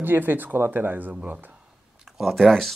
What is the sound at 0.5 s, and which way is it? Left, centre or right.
Speech, right.